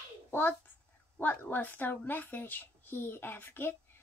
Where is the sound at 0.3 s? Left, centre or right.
Left.